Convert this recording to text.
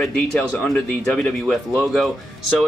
Red details under the WWF logo. So